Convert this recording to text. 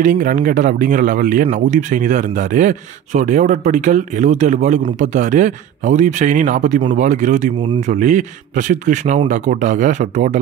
Leading run getter அப்படிங்கிற லெவல்லையே நவ்தீப் சைனி தான் இருந்தார். ஸோ தேவ்தத் படிக்கல் 77 பாலுக்கு 36, நவ்தீப் சைனி 43 பாலுக்கு 23ன்னு சொல்லி பிரசித் கிருஷ்ணாவும் டக் அவுட் ஆக, ஸோ டோட்டலாக